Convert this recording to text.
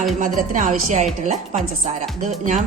മധുരത്തിന് ആവശ്യമായിട്ടുള്ള പഞ്ചസാര. ഇത് ഞാൻ